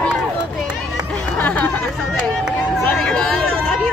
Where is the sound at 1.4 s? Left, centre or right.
Left.